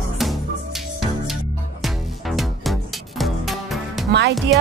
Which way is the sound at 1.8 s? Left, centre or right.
Centre.